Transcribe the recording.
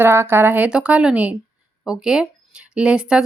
आकार आहे तो खालून येईल. ओके. लेसचा.